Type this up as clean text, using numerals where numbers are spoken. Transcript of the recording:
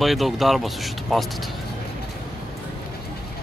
Labai daug darbo su šitu pastatu.